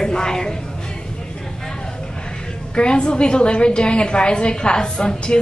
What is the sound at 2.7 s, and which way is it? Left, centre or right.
A woman's voice, left.